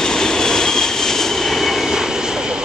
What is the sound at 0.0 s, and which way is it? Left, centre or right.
Vehicle, centre.